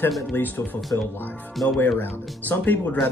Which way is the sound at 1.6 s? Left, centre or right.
Left.